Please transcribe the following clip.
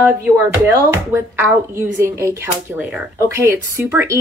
of your bill without using a calculator. Okay, it's super